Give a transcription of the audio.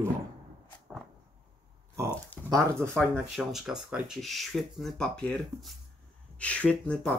O, bardzo fajna książka, słuchajcie, świetny papier. Świetny papier.